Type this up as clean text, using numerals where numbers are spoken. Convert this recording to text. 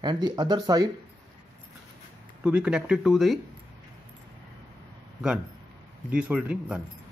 And the other side to be connected to the gun, desoldering gun.